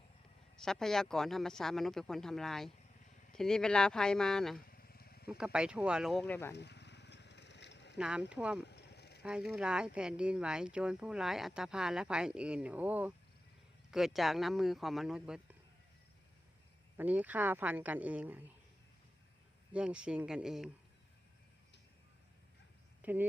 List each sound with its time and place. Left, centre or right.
0.5 s speech: centre
4.7 s vehicle: left
5.4 s speech: centre
6.5 s a sound: left
7.9 s speech: centre
8.6 s a sound: left
9.2 s speech: centre
17.0 s speech: centre
19.7 s speech: centre
23.0 s a sound: centre